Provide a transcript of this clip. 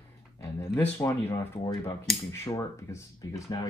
And then this one, you don't have to worry about keeping short because now